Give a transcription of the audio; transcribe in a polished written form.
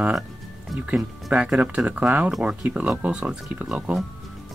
You can back it up to the cloud or keep it local, so let's keep it local.